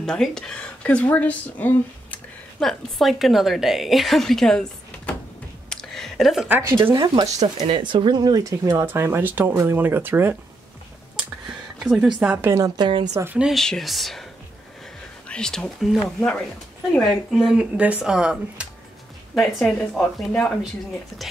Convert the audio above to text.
Night, because we're just, that's like another day because it doesn't have much stuff in it, so it wouldn't really take me a lot of time. I just don't really want to go through it because like there's that bin up there and stuff, and it's just, I just don't know, not right now. Anyway, and then this nightstand is all cleaned out. I'm just using it as a